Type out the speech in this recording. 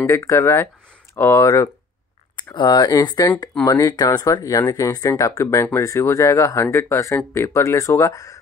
कर रहा है और instant money transfer, यानी कि इंस्टेंट आपके बैंक में रिसीव हो जाएगा। 100% पेपरलेस होगा।